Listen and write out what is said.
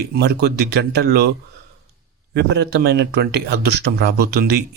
మరికొద్ది గంటల్లో విపరీతమైనటువంటి అదృష్టం రాబోతుంది.